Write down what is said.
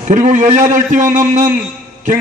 그리고 여야를 뛰어넘는.